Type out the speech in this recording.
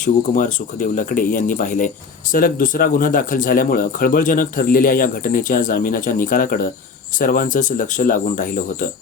शिवकुमार सुखदेव लकडे यांनी पाहिलंय. सलग दुसरा गुन्हा दाखल झाल्यामुळं खळबळजनक ठरलेल्या या घटनेच्या जामिनाच्या निकालाकडं सर्वांचंच लक्ष लागून राहिलं होतं.